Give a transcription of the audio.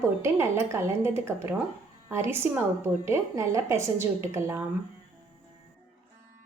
போட்டு நல்லா கலந்ததுக்கப்புறம் அரிசி மாவு போட்டு நல்லா பிசைஞ்சு விட்டுக்கலாம்.